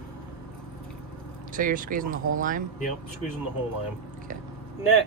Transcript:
So you're squeezing the whole lime? Yep, squeezing the whole lime. Okay. Next.